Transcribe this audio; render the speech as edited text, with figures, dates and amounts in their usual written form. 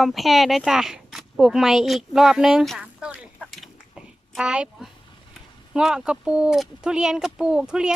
อมแพ้ด้วยจ้ะปลูกใหม่อีกรอบนึง สามต้น ตาย เงาะกระปลูก ทุเรียนกระปลูกทุเรียน